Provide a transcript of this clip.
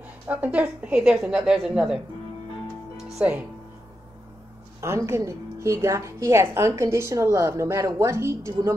There's another saying. He has unconditional love. No matter what he do, no